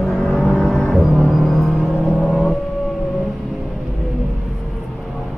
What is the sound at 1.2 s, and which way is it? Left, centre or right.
Music, centre.